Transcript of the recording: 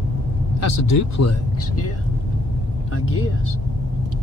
That's a duplex, yeah, I guess.